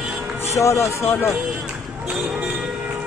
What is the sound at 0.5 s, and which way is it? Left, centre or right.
Speech, left.